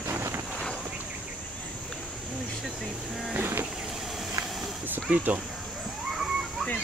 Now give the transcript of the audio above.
Holy shit, they turn. It's a beetle.